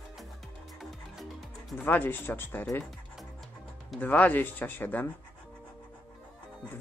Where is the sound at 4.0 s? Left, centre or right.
Left.